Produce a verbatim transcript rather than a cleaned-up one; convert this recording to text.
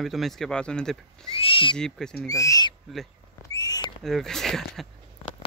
अभी तो मैं इसके पास हूँ, नहीं तो जीप कैसे निकाल ले, देखो कैसे कर रहा है।